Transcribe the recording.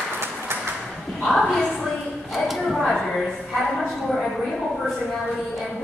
Obviously, Edgar Rogers had a much more agreeable personality and